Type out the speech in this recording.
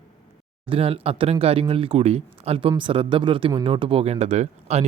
അതിനാൽ അത്തരം കാര്യങ്ങളിൽ കൂടി അല്പം ശ്രദ്ധ പുലർത്തി മുന്നോട്ട് പോകേണ്ടത്.